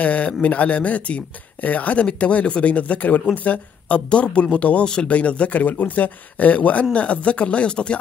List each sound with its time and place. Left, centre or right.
0.0 s speech: left
4.8 s speech: left
5.1 s speech: left